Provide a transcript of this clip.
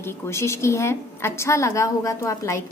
की कोशिश की है। अच्छा लगा होगा तो आप लाइक।